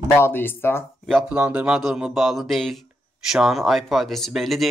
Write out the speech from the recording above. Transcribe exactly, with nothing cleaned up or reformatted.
Bağlıysa yapılandırma durumu bağlı değil. Şu an I P adresi belli değil.